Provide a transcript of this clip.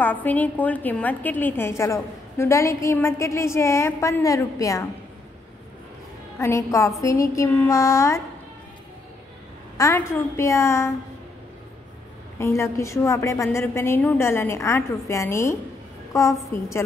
કોફીની કુલ કિંમત કેટલી થઈ? ચલો, નૂડલની કિંમત કેટલી છે? 15 રૂપિયા. અને કોફીની કિંમત 8 રૂપિયા. અહીં લખીશું આપણે 15 રૂપિયાની નૂડલ અને 8 રૂપિયાની કોફી. ચલો.